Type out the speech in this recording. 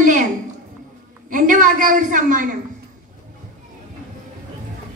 അല്ലേ? എന്റെ വക ഒരു സമ്മാനം.